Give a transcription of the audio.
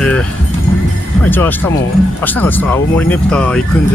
一応明日がちょっと青森ねぷた行くんで。